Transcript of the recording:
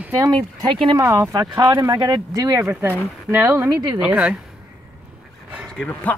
Film me taking him off. I caught him. I got to do everything. No, let me do this. Okay. Let's give it a pop.